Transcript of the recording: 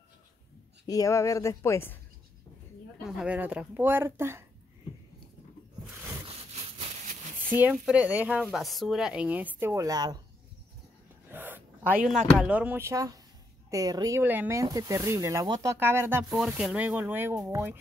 Y ya va a ver después. Vamos a ver otra puerta. Siempre dejan basura en este volado. Hay una calor mucha, terriblemente terrible. La boto acá, ¿verdad? Porque luego, luego voy.